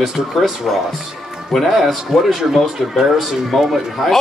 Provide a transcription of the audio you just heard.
Mr. Chris Ross. When asked, what is your most embarrassing moment in high